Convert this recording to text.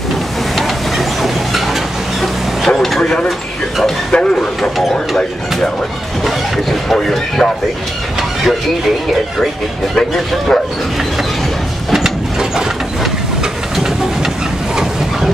Over 300 stores aboard, ladies and gentlemen. This is for your shopping, your eating and drinking convenience and pleasure.